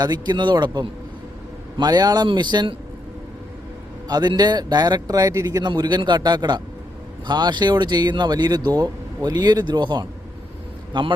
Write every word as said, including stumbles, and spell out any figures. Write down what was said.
ചതിക്കുന്നതോടൊപ്പം Malayalam mission അതിന്റെ ഡയറക്ടറായിട്ടിരിക്കുന്ന മുരുകൻ കാട്ടാക്കട ഭാഷയോട് ചെയ്യുന്ന വലിയൊരു ദോ വലിയൊരു ദ്രോഹമാണ്. നമ്മുടെ.